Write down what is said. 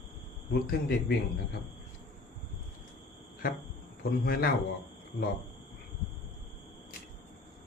หลุดถึงเด็กวิ่งนะครับ ครับผลหวยเล่าออกหลอก